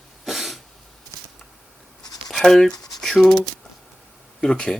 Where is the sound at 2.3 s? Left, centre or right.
Centre.